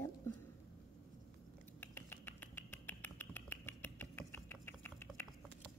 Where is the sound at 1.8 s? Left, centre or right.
Centre.